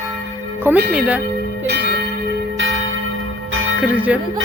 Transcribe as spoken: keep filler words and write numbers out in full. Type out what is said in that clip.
Komik miydi? Kırıcı.